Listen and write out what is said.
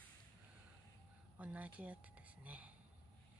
同じやつですね。